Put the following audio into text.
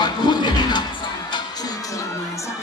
Kutelena.